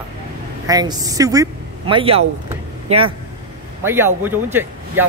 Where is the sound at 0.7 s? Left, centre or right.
Centre.